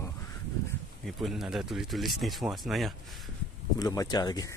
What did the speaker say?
Ni pun ada tulis-tulis ni semua sebenarnya. Belum baca lagi.